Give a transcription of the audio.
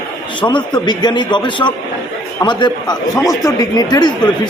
সমস্ত বিজ্ঞানী, গবেষক, আমাদের সমস্ত ডিগনিটারিজগুলো।